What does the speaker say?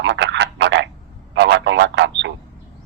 มันก็ขัดบ่ได้ เพราะว่าต้องว่าตามสูตร